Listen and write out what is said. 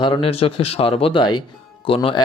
সাধারণের চোখে সর্বদাই কোনো।